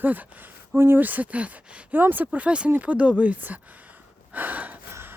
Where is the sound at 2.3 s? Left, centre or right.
Centre.